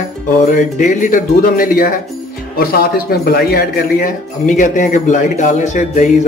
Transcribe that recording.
और 1.5 लीटर दूध हमने लिया है और साथ इसमें मलाई ऐड कर लिया है। अम्मी कहते हैं कि मलाई डालने से दही।